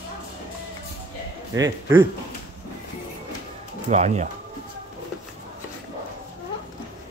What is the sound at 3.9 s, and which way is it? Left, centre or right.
Speech, right.